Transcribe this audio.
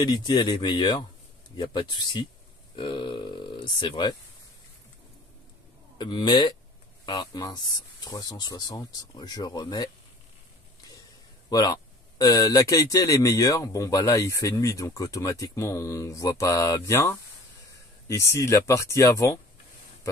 Qualité, elle est meilleure, il n'y a pas de souci, c'est vrai. Mais, ah mince, 360, je remets. Voilà. La qualité, elle est meilleure. Bon, bah là, il fait nuit, donc automatiquement, on voit pas bien. Ici, la partie avant.